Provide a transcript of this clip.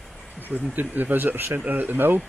We're down to the visitor centre at the mill.